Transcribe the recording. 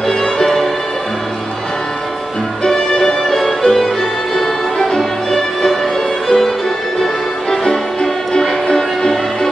(no speech)